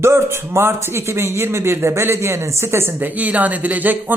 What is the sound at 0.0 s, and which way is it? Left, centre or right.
A man's voice, right.